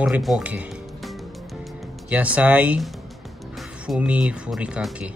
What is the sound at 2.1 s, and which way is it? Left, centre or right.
Speech, centre.